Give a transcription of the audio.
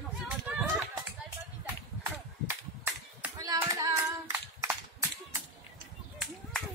Hola, hola.